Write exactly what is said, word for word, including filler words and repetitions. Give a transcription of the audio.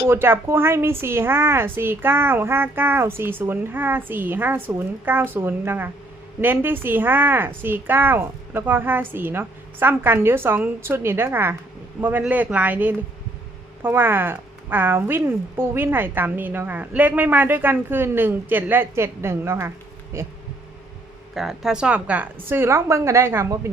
ปู่จับคู่ให้มีสี่ห้าสี่เก้าห้าเก้าสี่ศูนย์ห้าสี่ห้าศูนย์เก้าศูนย์นะคะ เน้นที่สี่ห้าสี่เก้าแล้วก็ห้าสี่เนาะซ้ำกันอยู่สองชุดนี่เด้อค่ะบ่แม่นเลขหลายนี่ เพราะว่าอ่าวินปูวินให้ตามนี้เนาะค่ะ เลขไม่มาด้วยกันคือหนึ่งเจ็ดและเจ็ดหนึ่งเนาะค่ะเนี่ย ก็ถ้าชอบก็ซื้อลองเบิ่งก็ได้ค่ะบ่เป็น